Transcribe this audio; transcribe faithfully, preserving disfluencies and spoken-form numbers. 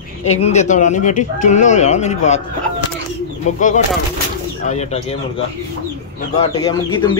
एक मिनट देता हूँ रानी बेटी, चुन लो यार मेरी बात। मुर्गा को हटा। आ ये हटा गया मुर्गा, मुर्गा हट गया। मुर्गी तुम।